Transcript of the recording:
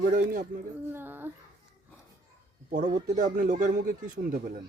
বেরোয়নি আপনাকে? না। পরবর্তীতে আপনি লোকের মুখে কি শুনতে পেলেন?